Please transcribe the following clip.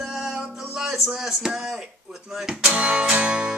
Out the lights last night with my.